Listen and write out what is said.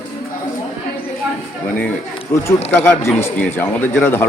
মানে প্রচুর টাকার জিনিস নিয়েছে। আমাদের যেটা ধারণা।